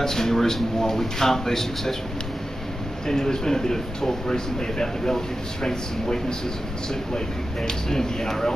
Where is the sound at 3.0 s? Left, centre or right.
Centre.